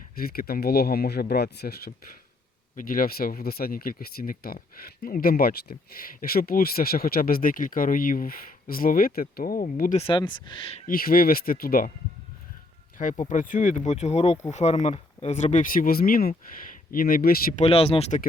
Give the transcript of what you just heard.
Звідки там волога може братися, щоб виділявся в достатній кількості нектар. Ну, будемо бачити. Якщо вийде ще хоча б з декілька роїв зловити, то буде сенс їх вивести туди. Хай попрацюють, бо цього року фермер зробив сівозміну і найближчі поля знову ж таки.